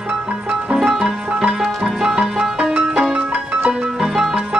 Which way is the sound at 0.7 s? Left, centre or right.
Centre.